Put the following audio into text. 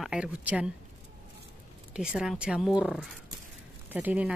Air hujan, diserang jamur. Jadi ini.